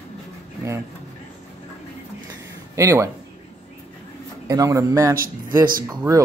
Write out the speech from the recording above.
Yeah. Anyway, and I'm going to match this grill.